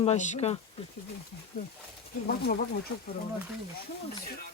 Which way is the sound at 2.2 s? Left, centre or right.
Left.